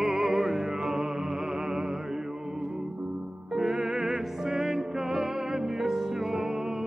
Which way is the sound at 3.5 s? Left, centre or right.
Centre.